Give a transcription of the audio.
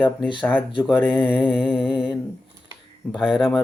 আপনি সাহায্য করেন। ভাইয়েরা আমার।